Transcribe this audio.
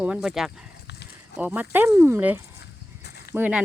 มันบ่จัก ออกมาเต็มเลย มื้อนั้น